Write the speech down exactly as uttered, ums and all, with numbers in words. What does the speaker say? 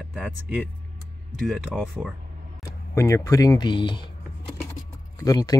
That's it. Do that to all four. When you're putting the little thing